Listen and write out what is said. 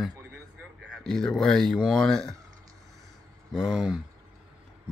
Either way you want it. Boom.